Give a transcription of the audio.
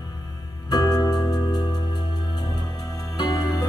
(no speech)